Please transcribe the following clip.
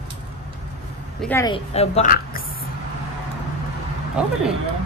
We got a box. Open it.